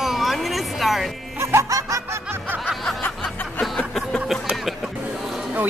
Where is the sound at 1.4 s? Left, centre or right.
Right.